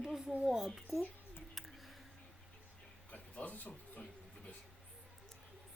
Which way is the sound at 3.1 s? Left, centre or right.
Left.